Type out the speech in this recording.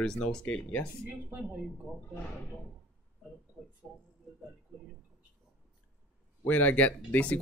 Is no scaling, yes? Could you explain how you got that? I don't quite follow where that equation comes from. Where did I get this